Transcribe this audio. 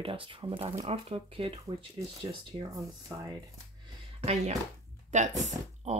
Dust from a Diamond Art Club kit, which is just here on the side. And yeah, that's all.